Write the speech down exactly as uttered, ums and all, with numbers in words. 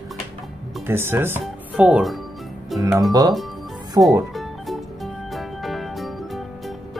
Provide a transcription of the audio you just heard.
This is four. Number four.